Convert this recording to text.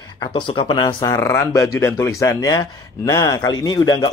Atau suka penasaran baju dan tulisannya? Nah, kali ini udah nggak